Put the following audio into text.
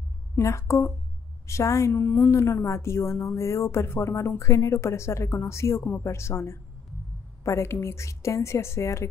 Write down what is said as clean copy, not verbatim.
Nazco ya en un mundo normativo en donde debo performar un género para ser reconocido como persona, para que mi existencia sea.